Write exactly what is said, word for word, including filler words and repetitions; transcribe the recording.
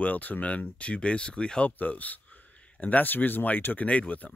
Will to men to basically help those. And that's the reason why he took an aide with him.